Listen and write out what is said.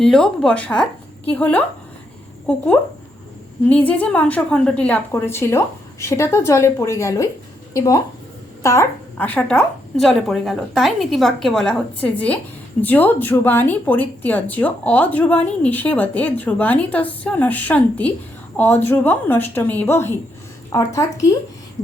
লোভ বশাৎ কি হলো, কুকুর নিজে যে মাংসখণ্ডটি লাভ করেছিল সেটা তো জলে পড়ে গেলই এবং তার আশাটাও জলে পড়ে গেল। তাই নীতিবাক্যে বলা হচ্ছে যে যো ধ্রুবানি পরিত্যজ্য অধ্রুবানি নিষেবতে ধ্রুবানি তস্য নশ্যন্তি অধ্রুবং নষ্টমেব হি। অর্থাৎ কি?